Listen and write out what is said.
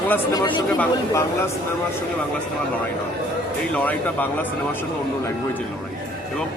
বাংলা সিনেমার সঙ্গে বাংলা সিনেমার লড়াই নয়, এই লড়াইটা বাংলা সিনেমার সঙ্গে অন্য ল্যাঙ্গুয়েজের লড়াই। এবং